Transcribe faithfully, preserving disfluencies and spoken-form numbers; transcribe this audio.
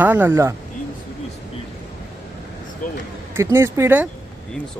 हाँ नल्ला। तीन सौ की स्पीड। कितनी स्पीड है? तीन सौ।